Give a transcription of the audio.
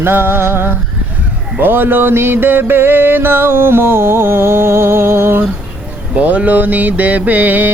না, বলনি দেবে না ওমর, বলনি দেবে।